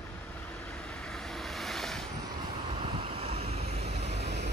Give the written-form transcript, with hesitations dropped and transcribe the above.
(no speech)